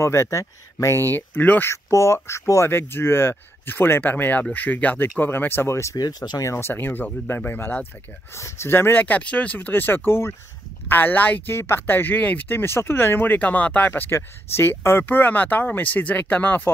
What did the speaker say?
Mauvais temps. Mais là, je suis pas avec du full imperméable. Je suis gardé de quoi vraiment que ça va respirer. De toute façon, il annonce rien aujourd'hui de bien, bien malade. Fait que si vous aimez la capsule, si vous trouvez ça cool, à liker, partager, inviter, mais surtout donnez-moi des commentaires parce que c'est un peu amateur, mais c'est directement en forêt.